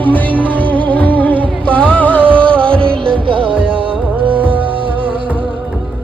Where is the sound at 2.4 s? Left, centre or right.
Left.